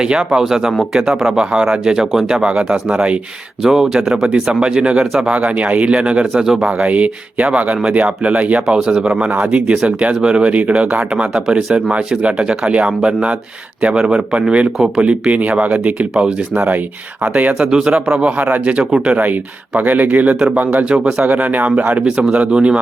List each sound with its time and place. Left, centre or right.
0.0 s speech: centre
3.6 s speech: centre
6.4 s speech: centre
6.7 s speech: right
9.3 s speech: right
15.3 s speech: right
16.6 s speech: right
17.2 s speech: right
20.9 s speech: centre
21.2 s speech: right